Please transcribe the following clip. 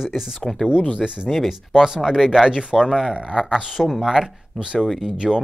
Esses conteúdos desses níveis possam agregar de forma a somar no seu idioma.